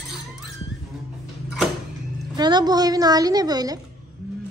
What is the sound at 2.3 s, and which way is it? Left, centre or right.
A woman's voice, centre.